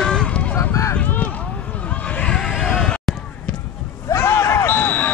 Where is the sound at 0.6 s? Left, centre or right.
Left.